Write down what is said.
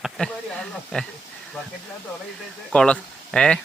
കൊള.